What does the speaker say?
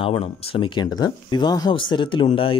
ആവണം ശ്രമിക്കേണ്ടത്. വിവാഹ അവസരത്തിലുണ്ടായ.